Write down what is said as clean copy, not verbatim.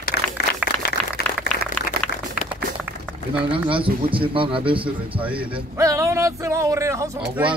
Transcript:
Mina ngangazi ukuthi mangabe sirethayile Wena o na tseba hore ha o. Awukwazi.